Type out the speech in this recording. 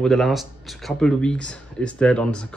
Over the last couple of weeks is that on the